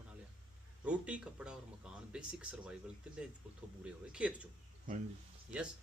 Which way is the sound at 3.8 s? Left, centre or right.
Centre.